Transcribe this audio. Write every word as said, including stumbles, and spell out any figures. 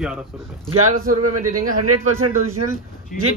ग्यारह सौ रुपये। ग्यारह सौ रुपये में दे देंगे, hundred percent original. जी।